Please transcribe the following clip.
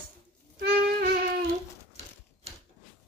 Hi.